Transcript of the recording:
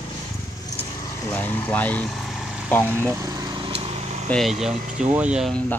កន្លែងវាយប៉ងមុខពេលយើងព្យួរយើងដាក់។